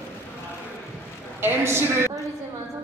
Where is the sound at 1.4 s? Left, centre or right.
Right.